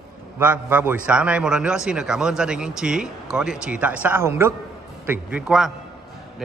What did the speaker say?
Vâng, và buổi sáng nay một lần nữa xin được cảm ơn gia đình anh Trí có địa chỉ tại xã Hồng Đức, tỉnh Tuyên Quang.